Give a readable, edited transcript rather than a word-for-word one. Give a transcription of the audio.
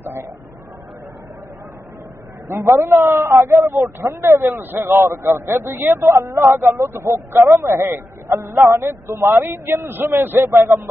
हैं। वरना अगर वो ठंडे दिल से गौर करते तो ये तो अल्लाह का लुत्फ़ करम है कि अल्लाह ने तुम्हारी जिन्स में से पैगंबर।